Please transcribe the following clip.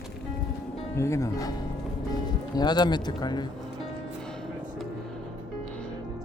여기는 야자 매트 깔려있고.